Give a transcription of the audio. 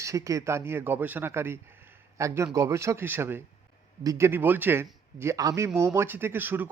শেখে তা নিয়ে গবেষণাকারী একজন গবেষক হিসাবে বিজ্ঞানী বলছেন যে আমি মৌমাছি থেকে শুরু।